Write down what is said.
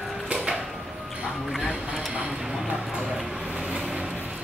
បាក់មួយណាបាក់មួយចំនួនដល់ហើយ។